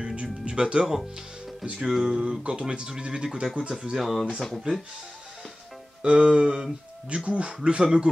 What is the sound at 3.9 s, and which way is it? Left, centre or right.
Music, centre.